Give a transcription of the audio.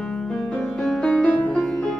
(no speech)